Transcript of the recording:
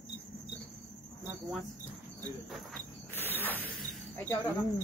Ahí te abro acá.